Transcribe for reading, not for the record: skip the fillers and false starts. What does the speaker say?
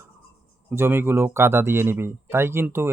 জমিগুলো কাদা দিয়ে নিবে। তাই কিন্তু।